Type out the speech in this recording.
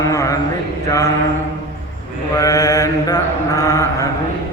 อนิจจัง เวทนาอนิจ